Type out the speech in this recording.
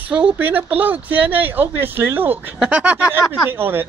For being a bloke, the N8, obviously, look. Do everything on it.